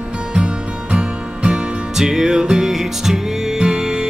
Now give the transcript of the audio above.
Tear leads tear.